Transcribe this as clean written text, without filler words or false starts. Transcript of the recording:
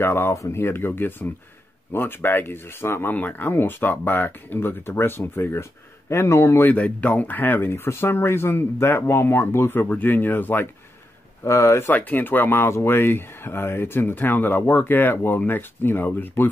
Got off and he had to go get some lunch baggies or something. I'm like, I'm going to stop back and look at the wrestling figures. And normally they don't have any. For some reason, that Walmart in Bluefield, Virginia is like, it's like 10, 12 miles away. It's in the town that I work at. Well, next, you know, there's